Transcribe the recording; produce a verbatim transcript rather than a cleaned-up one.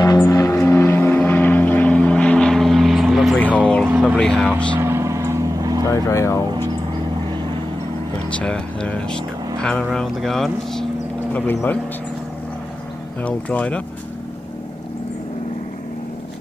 Lovely hall, lovely house. Very, very old. But uh, there's pan around the gardens. Lovely moat. Now all dried up.